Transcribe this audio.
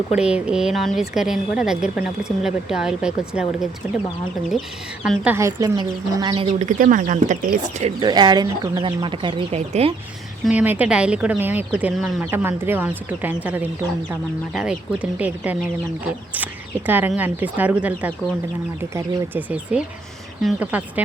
కూడా ఏ non veg curry అని కూడా దగ్గర పడినప్పుడు సిమ్లో పెట్టి ఆయిల్ పైకి వచ్చేలా ఉడికించుకుంటే బాగుంటుంది. అంత హై ఫ్లేమ్ మీద అనేది ఉడికితే మనకు అంత టేస్ట్ యాడ్ అయినట్టు ఉండదన్నమాట కర్రీకి అయితే. మేమైతే డైలీ కూడా మేము ఎక్కువ తినమన్నమాట. Monthly once 2 times అలా తింటూ ఉంటామన్నమాట. ఎక్కువ తింటే ఎగుట అనేది మనకి వికారంగా అనిపిస్తుంది, అరుగుదల తక్కువ ఉంటుంది అనమాట ఈ కర్రీ వచ్చేసేసి. ఇంకా ఫస్ట్ టైం.